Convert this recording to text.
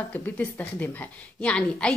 بتستخدمها. يعني اي.